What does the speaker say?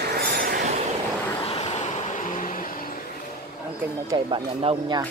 Kênh Máy Cày Bạn Nhà Nông nha.